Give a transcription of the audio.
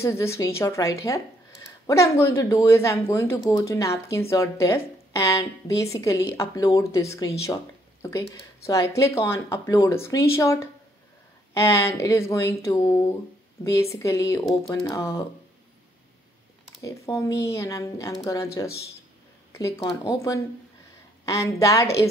This is the screenshot right here. What I'm going to do is I'm going to go to napkins.dev and basically upload this screenshot. Okay, so I click on upload a screenshot and it is going to basically open it for me, and I'm gonna just click on open, and that is